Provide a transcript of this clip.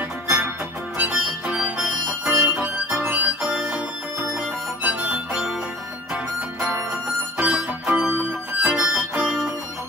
(no speech)